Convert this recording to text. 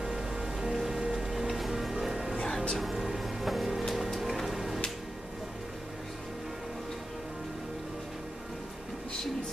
Yeah,